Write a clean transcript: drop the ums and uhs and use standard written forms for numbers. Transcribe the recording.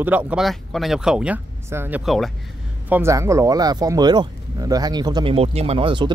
Tự động các bác ơi, con này nhập khẩu nhá, nhập khẩu này. Form dáng của nó là form mới rồi, đời 2011 nhưng mà nó là số tự.